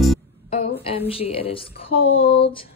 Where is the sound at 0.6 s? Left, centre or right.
Centre.